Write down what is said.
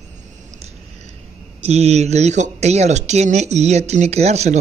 Y le dijo, ella los tiene y ella tiene que dárselos.